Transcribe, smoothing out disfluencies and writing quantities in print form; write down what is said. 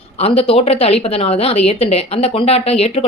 அந்த தோற்றத்தை அளிப்பதனால தான் அதை ஏத்துண்டேன். அந்த கொண்டாட்டம்.